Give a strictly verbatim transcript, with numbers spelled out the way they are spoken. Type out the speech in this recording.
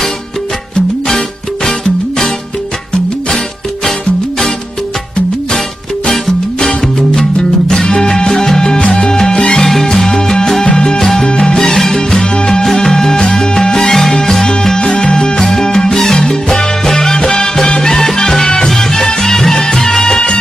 (no speech)